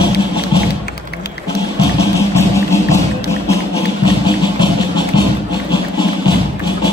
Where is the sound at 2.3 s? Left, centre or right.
Centre.